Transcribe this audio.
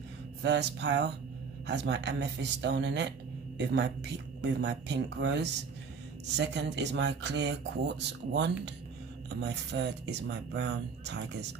First pile has my amethyst stone in it with my pink rose. Second is my clear quartz wand, and my third is my brown tiger's